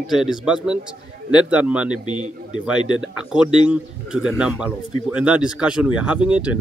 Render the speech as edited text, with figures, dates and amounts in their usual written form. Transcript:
Disbursement, let that money be divided according to the number of people. And that discussion, we are having it. And